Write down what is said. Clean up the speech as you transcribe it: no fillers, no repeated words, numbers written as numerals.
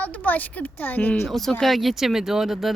Başka bir tane kedi O sokağa geldi. geçemedi orada.